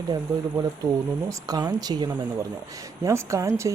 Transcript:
എന്തോ ഇതുപോലെ തോന്നുന്നു, സ്കാൻ ചെയ്യണമെന്ന് പറഞ്ഞു. ഞാൻ സ്കാൻ.